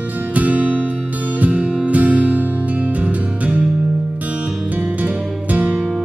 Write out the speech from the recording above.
(no speech)